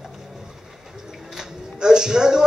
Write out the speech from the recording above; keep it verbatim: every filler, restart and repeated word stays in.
أشهد.